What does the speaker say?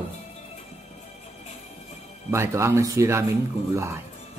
Bài toán này suy ra mình cũng loại.